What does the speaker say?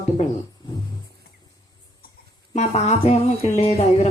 పిల్లలు. మా పాప ఏమో ఇక్కడ లేదు, హైదరాబాద్.